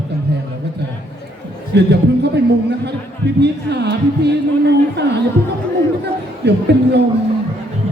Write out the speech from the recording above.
กำแพงเราก็จะ อย่าเพิ่งเข้าไปมุงนะคะ พี่ๆขาพี่ๆน้องๆขาอย่าเพิ่งเข้าไปมุงนะคะเดี๋ยวเป็นลม